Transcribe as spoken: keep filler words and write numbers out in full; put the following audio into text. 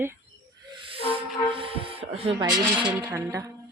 আসলে বাইরে ভীষণ ঠান্ডা।